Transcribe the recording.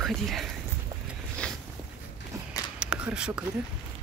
Ходили. Хорошо, когда?